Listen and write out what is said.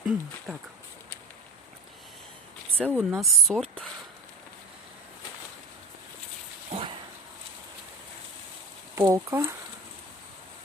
Так, це у нас сорт. Ой. Полка.